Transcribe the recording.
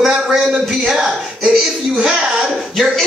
That random p hat. And if you had, your